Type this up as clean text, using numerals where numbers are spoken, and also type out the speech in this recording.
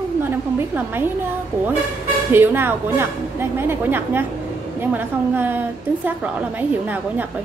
nên em không biết là máy nó của hiệu nào của Nhật. Đây, máy này của Nhật nha, nhưng mà nó không chính xác rõ là máy hiệu nào của Nhật, bởi